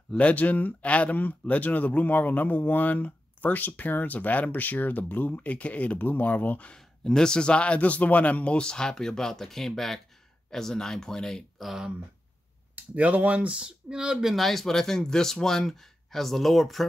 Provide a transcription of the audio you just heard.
Legend Atom, Legend of the Blue Marvel number 1, first appearance of Adam Brashear, the Blue, aka the Blue Marvel. And this is the one I'm most happy about that came back as a 9.8. The other ones, you know, it'd been nice, but I think this one has the lower print